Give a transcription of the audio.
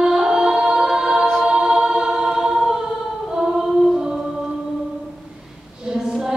Just like.